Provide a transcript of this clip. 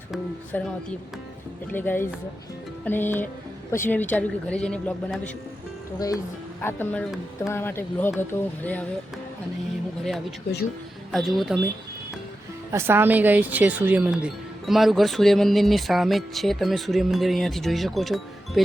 થોડું શરમ આવતી એટલે ગાઈઝ. અને પછી મેં વિચાર્યું કે ઘરે જઈને બ્લોગ બનાવીશું. તો ગાઈઝ, આ તમારા માટે બ્લોગ હતો. હું ઘરે આવ્યો અને હું ઘરે આવી ચૂક્યો છું. આ જુઓ તમે, આ સામે ગાઈઝ છે સૂર્ય મંદિર. અમારું ઘર સૂર્ય મંદિરની સામે જ છે. તમે સૂર્ય મંદિર અહીંયાથી જોઈ શકો છો.